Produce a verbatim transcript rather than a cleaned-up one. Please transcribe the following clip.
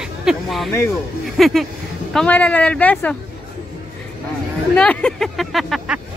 Como amigo. ¿Cómo era la del beso? No. No.